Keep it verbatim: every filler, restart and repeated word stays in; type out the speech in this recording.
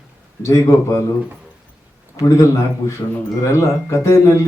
ಜೈಗೋಪಾಲು, ಕುಣಿಗಲ್ ನಾಗಭೂಷಣ್, ಇವರೆಲ್ಲ ಕಥೆಯಲ್ಲಿ.